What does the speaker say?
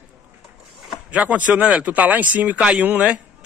Já aconteceu, né, Nélio? Tu tá lá em cima e cai um, né?